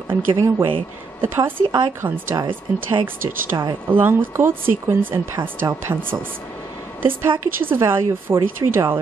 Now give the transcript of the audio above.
I'm giving away the Possie Icons dies and tag stitch die, along with gold sequins and pastel pencils. This package has a value of $43.